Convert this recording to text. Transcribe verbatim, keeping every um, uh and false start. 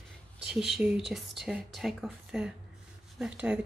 Tissue just to take off the leftover.